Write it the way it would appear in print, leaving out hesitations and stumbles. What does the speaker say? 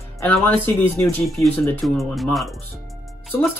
And I want to see these new GPUs in the 2-in-1 models. So let's